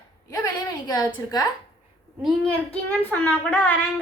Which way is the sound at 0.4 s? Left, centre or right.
Left.